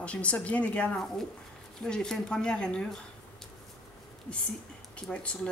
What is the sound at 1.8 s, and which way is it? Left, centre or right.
Speech, centre.